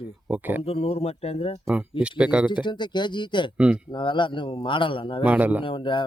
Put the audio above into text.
Okay. ಒಂದು 100 ಮೊಟ್ಟೆ ಅಂದ್ರೆ ಎಷ್ಟು ಬೇಕಾಗುತ್ತೆ? ಇಷ್ಟಿಷ್ಟಂತ ಕೆಜಿ ಐತೆ. ನಾವೆಲ್ಲ ಅದನ್ನ ಮಾಡಲ್ಲ ನಾವೇ. ಮಾಡಲ್ಲ. ಸುಮ್ನೆ ಒಂದು.